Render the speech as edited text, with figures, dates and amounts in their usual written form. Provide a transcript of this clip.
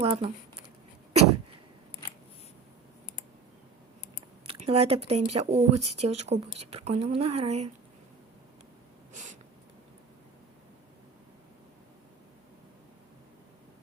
Ладно. Давайте подивимося. О, ця дівчинка вбивця. Прикольно вона грає.